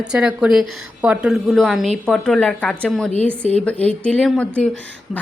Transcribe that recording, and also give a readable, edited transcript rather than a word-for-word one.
নাড়াচাড়া করে পটলগুলো আমি, পটল আর কাঁচামরিচ এই তেলের মধ্যে।